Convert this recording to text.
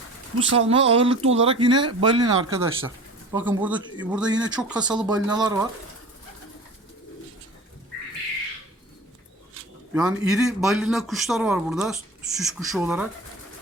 Bu salma ağırlıklı olarak yine balina arkadaşlar. Bakın burada yine çok kasalı balinalar var. Yani iri balina kuşlar var burada süs kuşu olarak.